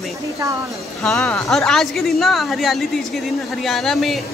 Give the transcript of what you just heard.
हाँ, और आज के दिन ना, हरियाली तीज के दिन हरियाणा में।